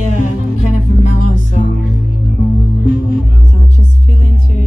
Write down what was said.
Kind of a mellow song. So just feel into